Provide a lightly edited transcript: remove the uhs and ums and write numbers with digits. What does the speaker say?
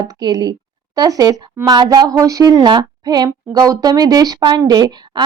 केली. तसेच माझा होशील ना फेम गौतमी देशपांडे.